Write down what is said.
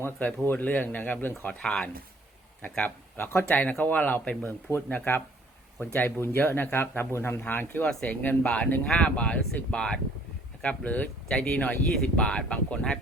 ก็เคยพูดเรื่องนะครับเรื่องขอทาน นะครับ เราเข้าใจนะครับว่าเราเป็นเมืองพุทธนะครับ คนใจบุญเยอะนะครับทำบุญทำทานคิดว่าเสียเงินบาทหนึ่ง5 บาทหรือ10 บาท นะครับหรือใจดีหน่อย20 บาท บางคนให้